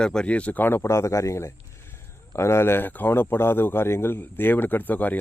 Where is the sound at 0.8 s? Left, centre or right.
Left.